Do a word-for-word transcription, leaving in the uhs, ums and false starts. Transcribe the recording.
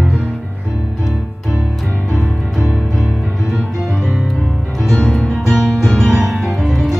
(no speech)